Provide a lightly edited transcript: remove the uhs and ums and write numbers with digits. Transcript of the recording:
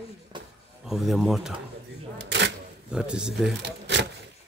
Of the mortar. That is the.